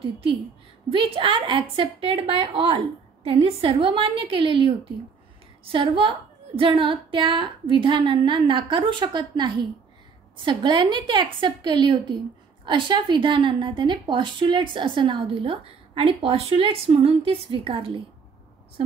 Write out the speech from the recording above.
ती which are accepted by all, त्यांनी सर्वमान्य केलेली होती. सर्वजण त्या विधानांना नाकारू शकत नाही, सगळ्यांनी ती ॲक्सेप्ट केली होती. अशा विधानांना त्याने पॉस्च्युलेट्स असं नाव दिलं आणि पॉस्च्युलेट्स म्हणून ती स्वीकारली.